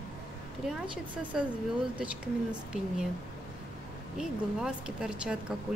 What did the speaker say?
Прячется со звездочками на спине. И глазки торчат, как у